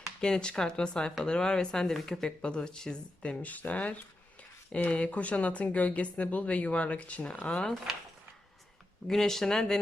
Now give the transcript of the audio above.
Gene çıkartma sayfaları var ve sen de bir köpek balığı çiz demişler. Koşan atın gölgesini bul ve yuvarlak içine al. Güneşlenen deniz.